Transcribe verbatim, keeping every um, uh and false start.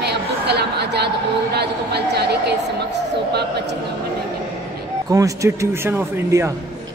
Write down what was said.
में अबुल कलाम आजाद और राजगोपालाचारी के समक्ष सौंपा, पच्चीस नवंबर उन्नीस सौ। Constitution of India.